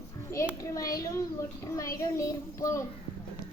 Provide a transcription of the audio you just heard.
வேற்றுமையிலும் ஒற்றுமையுடன் இருப்போம்.